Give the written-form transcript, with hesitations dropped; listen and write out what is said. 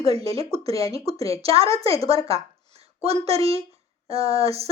बिघडलेले कुत्रे आणि कुत्रे चारच आहेत बरं का. कोणतरी.